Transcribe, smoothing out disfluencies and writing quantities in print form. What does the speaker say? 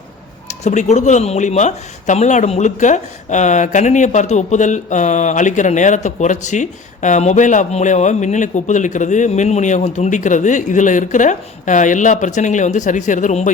So இப்படி கொடுக்கறதன் மூலிமா தமிழ்நாடு முழுக்க கணினியை பார்த்து ஒப்புதல் அளிக்கிற நேரத்தை குறைச்சி மொபைல் ஆப் மூலியமாக மின்நிலைக்கு ஒப்புதல் அளிக்கிறது, மின் விநியோகம் துண்டிக்கிறது, இதில் இருக்கிற எல்லா பிரச்சனைகளையும் வந்து சரி செய்கிறது ரொம்ப.